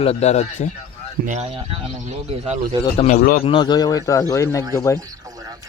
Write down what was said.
મામલતદાર જ છે ને અહીંયા આનો બ્લોગ એ ચાલુ છે, તો તમે બ્લોગ ન જોયો હોય તો આ જોઈ નાખજો ભાઈ.